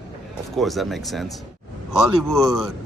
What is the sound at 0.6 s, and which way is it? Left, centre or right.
Speech, centre.